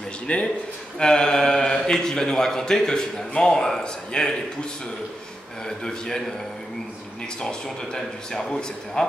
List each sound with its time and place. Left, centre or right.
0.3 s a man's voice: left
5.7 s a man's voice: centre
7.3 s a man's voice: centre